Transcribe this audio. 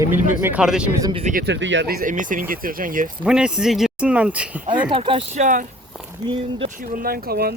Emil Mümin kardeşimizin bizi getirdiği yerdeyiz. Emin, senin getireceğin yer. Bu ne, size girsin mantığı. Evet arkadaşlar. 2004 yılından kalan.